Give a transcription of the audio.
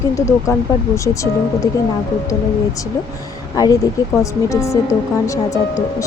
কিন্তু দোকানপাট বসেছিল, ওদিকে নাগরদোলা রয়েছিল, আর এদিকে কসমেটিক্সের দোকান, সাজার।